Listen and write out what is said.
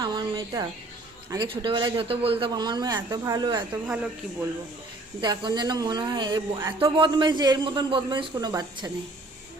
আমার মেয়েটা আগে ছোটোবেলায় যত বলতাম আমার মেয়ে এত ভালো এত ভালো কি বলবো, কিন্তু এখন যেন মনে হয় এত বদমাইশ যে এর মতন বদমাইশ কোনো বাচ্চা নেই।